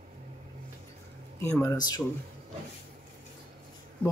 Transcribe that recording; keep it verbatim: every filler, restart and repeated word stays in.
ये हमारा स्टोन।